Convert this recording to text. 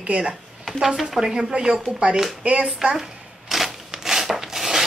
Queda. Entonces, por ejemplo, yo ocuparé esta.